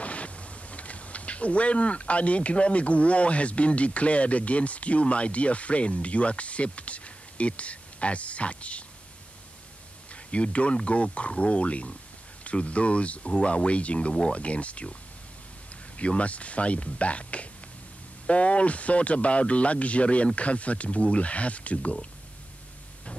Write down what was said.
When an economic war has been declared against you, my dear friend, you accept it as such. You don't go crawling to those who are waging the war against you. You must fight back. All thought about luxury and comfort will have to go.